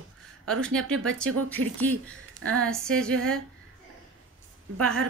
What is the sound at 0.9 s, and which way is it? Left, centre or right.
A woman's voice, right.